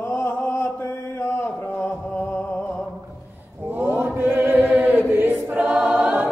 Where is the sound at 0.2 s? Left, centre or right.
Left.